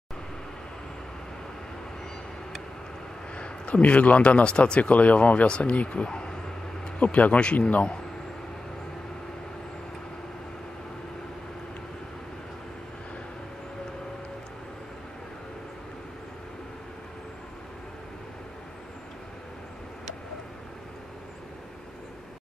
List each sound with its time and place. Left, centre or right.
3.3 s a man's voice: left
7.0 s a man's voice: left